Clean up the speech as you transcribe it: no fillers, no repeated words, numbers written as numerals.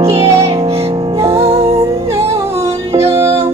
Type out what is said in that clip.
Care. No, no, no.